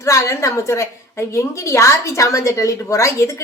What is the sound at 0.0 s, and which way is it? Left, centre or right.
A woman's voice, left.